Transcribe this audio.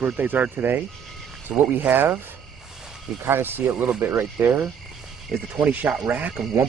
Birthdays are today. So what we have, you can kind of see it a little bit right there, is the 20-shot rack of